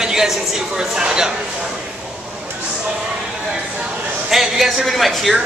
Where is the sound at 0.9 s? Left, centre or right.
Centre.